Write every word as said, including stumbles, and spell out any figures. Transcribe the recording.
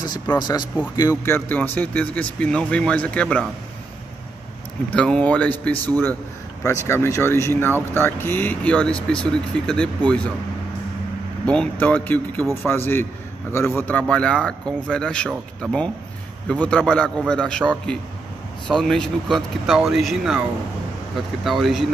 Esse processo porque eu quero ter uma certeza que esse pino não vem mais a quebrar. Então olha a espessura praticamente original que tá aqui e olha a espessura que fica depois, ó. Bom, então aqui o que que eu vou fazer? Agora eu vou trabalhar com o VedaChoque, tá bom? Eu vou trabalhar com o VedaChoque somente no canto que tá original, ó. Canto que tá original.